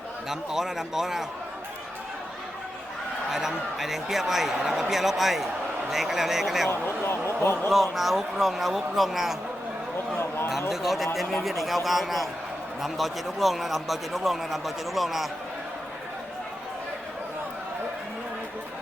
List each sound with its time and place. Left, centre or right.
0.3 s speech: centre
3.2 s a man's voice: centre
6.7 s speech: left
7.7 s a man's voice: centre
10.2 s speech: left
10.7 s a man's voice: centre